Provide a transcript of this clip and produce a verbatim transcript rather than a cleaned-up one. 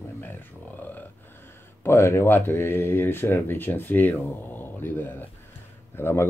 E mezzo. Poi è arrivato ieri sera il Vincenzino lì della.